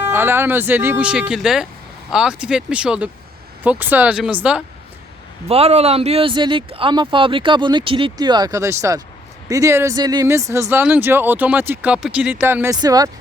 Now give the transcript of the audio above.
Alarm özelliği bu şekilde aktif etmiş olduk Focus aracımızda. Var olan bir özellik ama fabrika bunu kilitliyor arkadaşlar. Bir diğer özelliğimiz hızlanınca otomatik kapı kilitlenmesi var.